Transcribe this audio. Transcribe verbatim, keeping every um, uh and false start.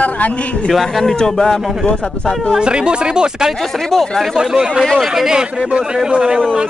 Silahkan dicoba, monggo satu-satu. Seribu, seribu, sekali cus seribu, seribu, seribu, seribu, seribu, seribu, seribu.